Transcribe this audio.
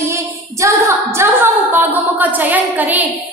जब हम उपागमों का चयन करें।